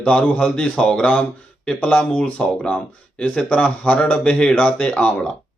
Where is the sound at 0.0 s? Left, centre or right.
Centre.